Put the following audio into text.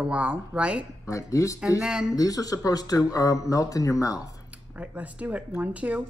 While, right? Right. These are supposed to melt in your mouth. All right, let's do it. 1, 2.